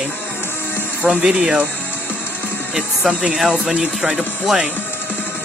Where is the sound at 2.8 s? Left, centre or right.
Centre.